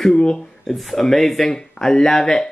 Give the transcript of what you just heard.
Cool. It's amazing. I love it.